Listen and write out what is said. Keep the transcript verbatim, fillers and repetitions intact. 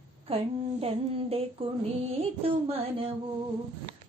ಕಂಡಂದೆ ಕುಣೀತು ಮನವು.